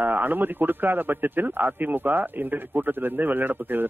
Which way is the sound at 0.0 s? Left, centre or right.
Right.